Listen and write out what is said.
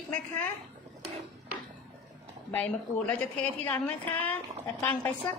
นะคะ ใบมะกรูดเราจะเททีหลังนะคะจะตั้งไปสัก